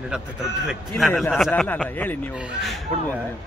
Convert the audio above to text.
ಅಂತ ದೊಡ್ಡ ವ್ಯಕ್ತಿ. ಇಲ್ಲ ಇಲ್ಲ, ಅಲ್ಲ ಅಲ್ಲ ಅಲ್ಲ, ಹೇಳಿ ನೀವು ಕೊಡ್ಬೋದು.